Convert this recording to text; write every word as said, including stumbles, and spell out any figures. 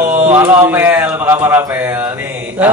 Halo Apel, apa kabar Apel? Nih.